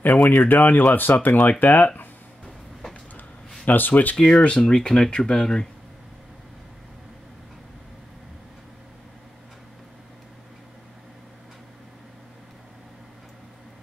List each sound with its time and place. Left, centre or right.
0.0 s speech: left
3.6 s speech: left
4.2 s speech: left